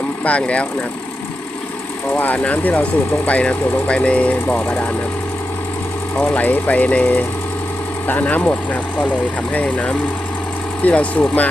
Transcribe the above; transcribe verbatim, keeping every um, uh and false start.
บ้างแล้วนะครับ เพราะว่าน้ำที่เราสูบลงไปนะสูบลงไปในบ่อบาดาลนะครับ เขาไหลไปใน ตาน้ำหมดนะครับ ก็เลยทำให้น้ำ ที่เราสูบมา